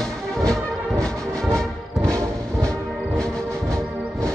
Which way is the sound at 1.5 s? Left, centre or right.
Centre.